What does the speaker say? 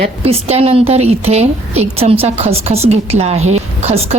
पिस्त्यानंतर इथे 1 चमचा खसखस घेतला आहे. खसखस.